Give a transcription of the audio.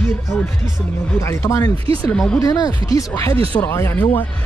أو الفتيس اللي موجود عليه. طبعا الفتيس اللي موجود هنا فتيس احادي السرعة، يعني هو.